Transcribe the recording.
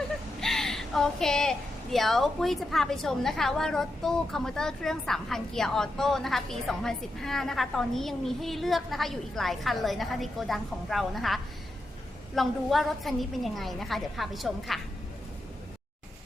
โอเค เดี๋ยวปุ้ยจะพาไปชมนะคะ ว่ารถตู้คอมพิวเตอร์เครื่อง 3,000 เกียร์ออโต้นะคะ ปี 2015 นะคะ ตอนนี้ยังมีให้เลือกนะคะ อยู่อีกหลายคันเลยนะคะ ในโกดังของเรานะคะ ลองดูว่ารถคันนี้เป็นยังไงนะคะ เดี๋ยวพาไปชมค่ะ